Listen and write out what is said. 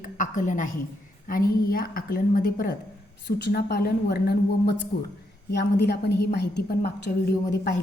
आकलन आहे आणि या आकलनमध्ये परत सूचना पालन, वर्णन व मजकूर यामधील आपण ही माहिती पण मागच्या व्हिडिओमध्ये पाहिली.